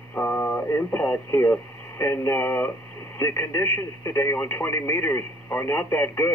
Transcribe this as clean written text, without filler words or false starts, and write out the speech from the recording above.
Impact here. And the conditions today on 20 meters are not that good.